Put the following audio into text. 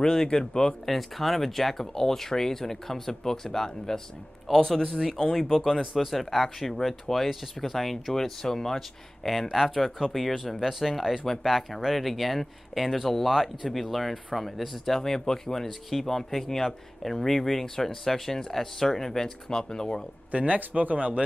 Really good book, and it's kind of a jack of all trades when it comes to books about investing. Also, this is the only book on this list that I've actually read twice just because I enjoyed it so much, and after a couple years of investing, I just went back and read it again, and there's a lot to be learned from it. This is definitely a book you want to just keep on picking up and rereading certain sections as certain events come up in the world. The next book on my list